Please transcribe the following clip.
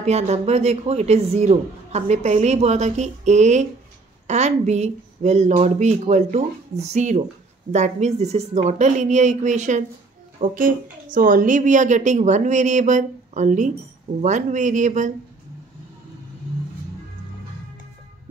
आप यहाँ number देखो, it is 0। हमने पहले ही बोला था कि a and b will not be equal to 0. That means this is not a linear equation. Okay, so only we are getting one variable, only one variable.